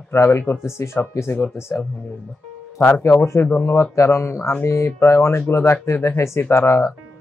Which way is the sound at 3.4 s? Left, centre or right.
Left.